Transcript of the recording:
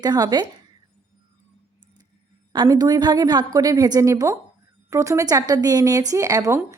হবে। আমি দুই ভাগে ভাগ করে ভেজে নিব। প্রথমে 4টা দিয়ে নিয়েছি এবং